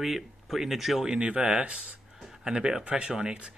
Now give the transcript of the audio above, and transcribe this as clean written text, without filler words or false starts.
Putting the drill in reverse and a bit of pressure on it,